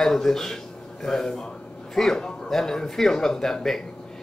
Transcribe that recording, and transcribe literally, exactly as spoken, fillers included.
Of this uh, field. And the field wasn't that big.